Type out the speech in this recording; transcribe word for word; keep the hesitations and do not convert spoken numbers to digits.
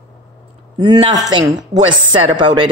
Nothing was said about it.